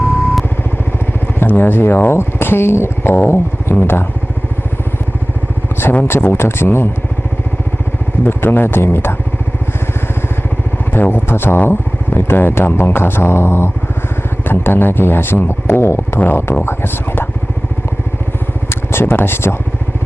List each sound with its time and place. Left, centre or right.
1.4 s speech: left
5.8 s speech: left
8.2 s speech: left
10.9 s speech: left
18.7 s speech: left